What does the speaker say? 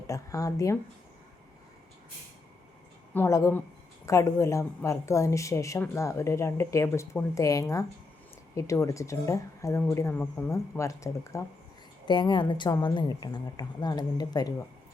ആദ്യം മുളകും കടുകുമെല്ലാം വറുത്തു. അതിന് ശേഷം ഒരു 2 ടേബിൾ സ്പൂൺ തേങ്ങ ഇട്ട് കൊടുത്തിട്ടുണ്ട്. അതും കൂടി നമുക്കൊന്ന് വറുത്തെടുക്കാം. തേങ്ങ ഒന്ന് ചുമന്ന് കിട്ടണം കേട്ടോ, അതാണ് ഇതിന്റെ പരുവം.